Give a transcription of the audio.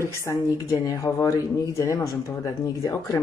Sa nikde nehovorí, nikde, nemôžem povedať nikde, okrem